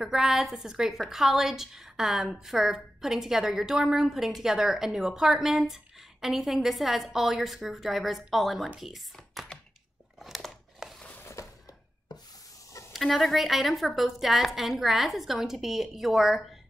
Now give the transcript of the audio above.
For grads, this is great for college, for putting together your dorm room, putting together a new apartment, anything. This has all your screwdrivers all in one piece. Another great item for both dads and grads is going to be your